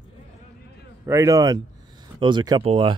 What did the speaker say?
Right on. Those are a couple